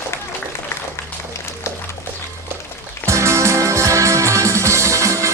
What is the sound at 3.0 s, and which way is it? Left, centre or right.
Music, right.